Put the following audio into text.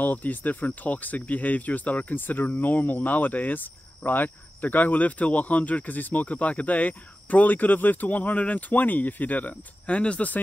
All of these different toxic behaviors that are considered normal nowadays, right? The guy who lived till 100 because he smoked a pack a day probably could have lived to 120 if he didn't. And it's the same.